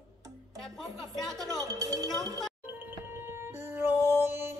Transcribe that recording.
แต่พบกับดาวตลกน้อง ลง